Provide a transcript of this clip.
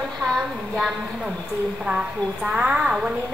ทำยำขนมจีนปลาทูจ้าวันนี้